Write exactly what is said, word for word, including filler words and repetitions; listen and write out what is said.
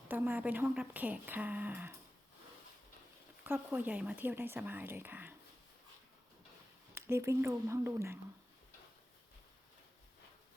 ต่อมาเป็นห้องรับแขกค่ะ ครอบครัวใหญ่มาเที่ยวได้สบายเลยค่ะ Living Room ห้องดูหนัง